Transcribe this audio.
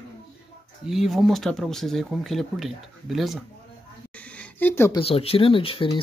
E vou mostrar pra vocês aí como que ele é por dentro, beleza? Então, pessoal, tirando a diferença